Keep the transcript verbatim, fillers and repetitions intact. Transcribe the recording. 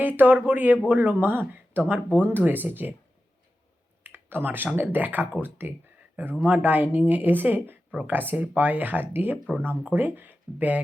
তরবরিয়ে বলল, মা, তোমার বন্ধু এসেছে তোমার সঙ্গে দেখা করতে। রুমা ডাইনিংয়ে এসে প্রকাশের পায়ে হাত দিয়ে প্রণাম করে ব্যাগ।